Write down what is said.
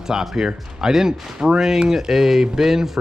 Top here. I didn't bring a bin for